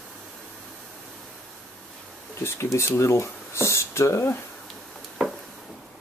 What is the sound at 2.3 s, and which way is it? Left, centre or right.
Speech, left.